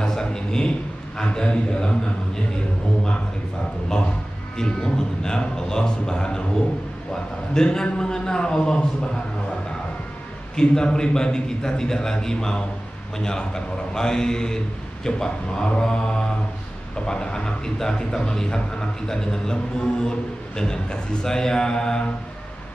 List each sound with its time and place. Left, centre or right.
0.0 s a man's voice: centre
4.6 s a man's voice: centre
7.5 s a man's voice: centre
10.5 s a man's voice: centre